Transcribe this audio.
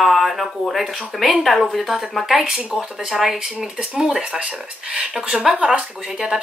Nagu näiteks rohkem enda elu või te tahate, et ma käiksin kohtades ja räägiksin mingitest muudest asjadest. Nagu see on väga raske, kui sa ei tea täpselt.